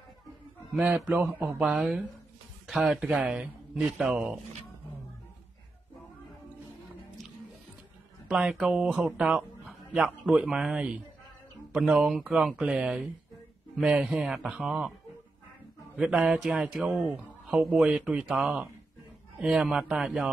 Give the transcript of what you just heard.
Me ploh oh wai khơ trai ni tŏ. Plai kô hâu tŏ yŏ đuaĭ mai. Pơnong krong klai me hia tơhŏ. Rơđai črai črô hâu ƀuai tui tŏ. Ia mata yŏ.